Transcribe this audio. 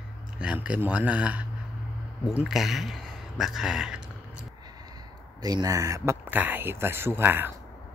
Làm cái món bún cá bạc hà. Đây là bắp cải và su hào.